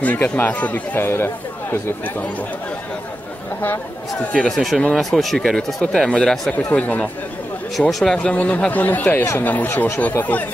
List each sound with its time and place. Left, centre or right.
0.0 s speech: left
1.0 s speech: left
4.2 s speech: centre
4.5 s speech: centre
6.7 s speech: centre
8.4 s speech: left